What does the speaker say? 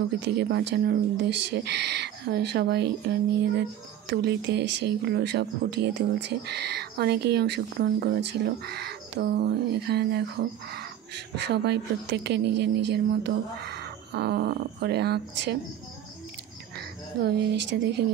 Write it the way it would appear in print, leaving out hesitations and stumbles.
প্রকৃতিকে বাঁচানোর উদ্দেশ্যে সবাই নিজেদের তুলিতে সেইগুলো সব ফুটিয়ে তুলছে। অনেকেই অংশগ্রহণ করেছিল। তো এখানে দেখো সবাই প্রত্যেকে নিজের নিজের মতো করে আঁকছে। তো জিনিসটা দেখে।